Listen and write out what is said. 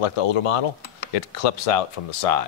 Like the older model, it clips out from the side.